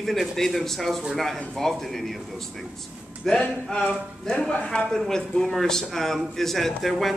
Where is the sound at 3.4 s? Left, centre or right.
Centre.